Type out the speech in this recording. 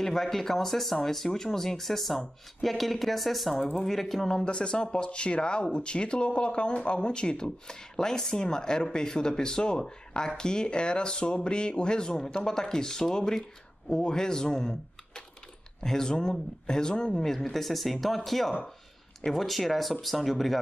Ele vai clicar uma seção, esse últimozinho aqui, seção. E aqui ele cria a seção. Eu vou vir aqui no nome da seção, eu posso tirar o título ou colocar algum título. Lá em cima era o perfil da pessoa, aqui era sobre o resumo. Então, botar aqui sobre o resumo. Resumo mesmo, de TCC. Então aqui, ó, eu vou tirar essa opção de obrigatório.